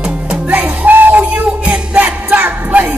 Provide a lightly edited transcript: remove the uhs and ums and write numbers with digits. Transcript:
They hold you in that dark place.